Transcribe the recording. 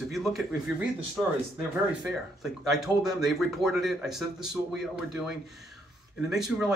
If you read the stories, they're very fair. Like I told them, they reported it. I said this is what we're doing. And it makes me realize.